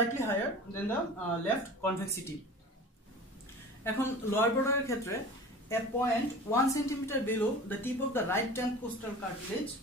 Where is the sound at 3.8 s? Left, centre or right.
Centre.